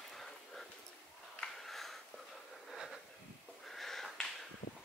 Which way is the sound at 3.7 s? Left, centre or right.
Centre.